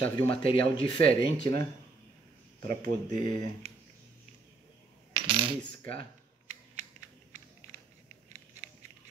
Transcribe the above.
Chave de um material diferente, né? Para poder não riscar.